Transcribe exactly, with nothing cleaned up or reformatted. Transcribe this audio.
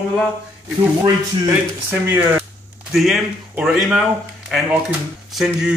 Feel free to send me a D M or an email and I can send you.